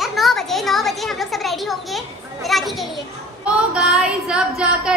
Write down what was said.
9 बजे, 9 बजे हम लोग सब रेडी होंगे राखी के लिए। तो गाइस अब जाकर।